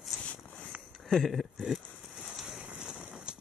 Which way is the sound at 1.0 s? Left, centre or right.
Centre.